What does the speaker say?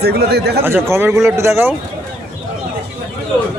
আচ্ছা, কমেরগুলো একটু দেখাও।